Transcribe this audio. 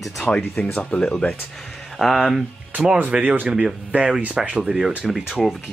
To tidy things up a little bit. Tomorrow's video is going to be a very special video. It's going to be Tour of